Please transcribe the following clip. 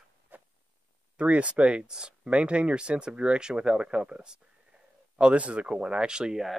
Three of Spades. Maintain your sense of direction without a compass. Oh, this is a cool one. I actually